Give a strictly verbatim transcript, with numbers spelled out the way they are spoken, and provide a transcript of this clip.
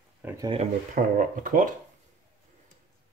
Okay, and we'll power up the quad.